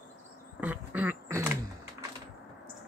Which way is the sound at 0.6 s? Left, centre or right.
Centre.